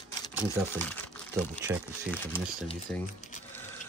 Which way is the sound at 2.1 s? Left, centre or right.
Centre.